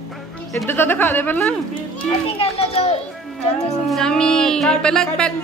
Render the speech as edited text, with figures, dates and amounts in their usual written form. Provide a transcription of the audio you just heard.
ایدھر تاں دکھا دے پہلاں۔ I think I know. Yummy. پہلاں۔